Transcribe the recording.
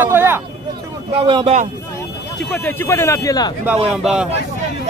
M pa wè anba. Ki kote n ap ye la? M pa wè anba.